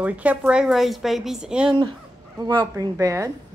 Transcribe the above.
We kept RaeRae's babies in the whelping bed.